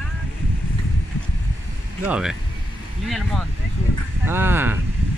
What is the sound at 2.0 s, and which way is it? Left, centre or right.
Speech, centre.